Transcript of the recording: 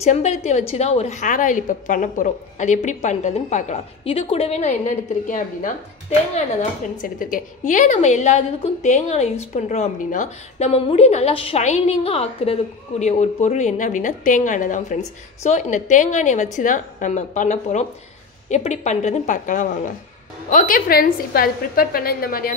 செம்பருத்தியை வச்சு தான் ஒரு ஹேர் ஆயில் இப்போ பண்ண போகிறோம். அது எப்படி பண்ணுறதுன்னு பார்க்கலாம். இது கூடவே நான் என்ன எடுத்திருக்கேன் அப்படின்னா தேங்காய் எண்ணெய் தான் ஃப்ரெண்ட்ஸ் எடுத்திருக்கேன். ஏன் நம்ம எல்லா இதுக்கும் தேங்காய் எண்ணெய் யூஸ் பண்ணுறோம் அப்படின்னா நம்ம முடி நல்லா ஷைனிங்காக ஆக்குறதுக்கு கூடிய ஒரு பொருள் என்ன அப்படின்னா தேங்காய் எண்ணெய் தான் ஃப்ரெண்ட்ஸ். ஸோ இந்த தேங்காய் எண்ணெயை வச்சு தான் நம்ம பண்ண போகிறோம். எப்படி பண்ணுறதுன்னு பார்க்கலாம் வாங்க. ஓகே ஃப்ரெண்ட்ஸ், இப்போ அது ப்ரிப்பேர் பண்ண இந்த மாதிரியான